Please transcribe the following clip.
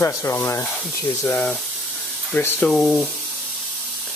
Compressor on there, which is Bristol.